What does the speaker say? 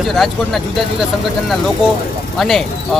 રાજકોટના જુદા જુદા સંગઠનના લોકો અને